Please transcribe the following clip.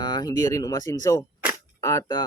Hindi rin umasinso. At